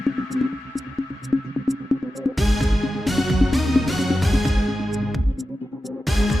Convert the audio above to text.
(no speech)